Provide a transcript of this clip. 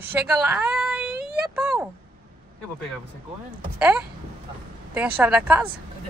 Chega lá e é pau. Eu vou pegar você correndo. É? Tem a chave da casa? Cadê?